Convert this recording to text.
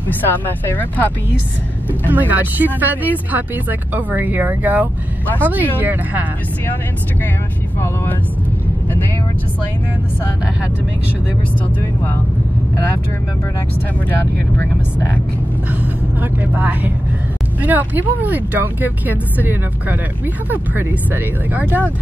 We saw my favorite puppies. Oh my god, she fed these puppies like over a year ago. Probably Last June. A year and a half. You see on Instagram if you follow us. And they were just laying there in the sun. I had to make sure they were still doing well. And I have to remember next time we're down here to bring them a snack. Okay, bye. I know, people really don't give Kansas City enough credit. We have a pretty city. Like, our downtown.